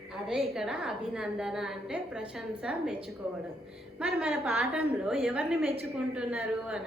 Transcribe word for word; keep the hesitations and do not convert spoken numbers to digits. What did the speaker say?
అదే ఇక్కడ అభినందన అంటే ప్రశంస, మెచ్చుకోవడం. మరి మన పాఠంలో ఎవరిని మెచ్చుకుంటున్నారు అని?